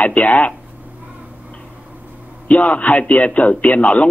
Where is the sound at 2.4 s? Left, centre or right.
Left.